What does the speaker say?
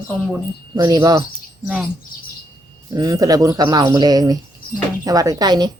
กองบุญ มื้อนี้บ่ แม่น เพิ่นเอาบุญข้าวเหมามื้อแลงนี่ แม่น ในวัดใกล้ๆนี่